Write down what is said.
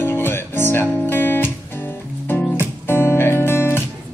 Un poco de snap. Okay.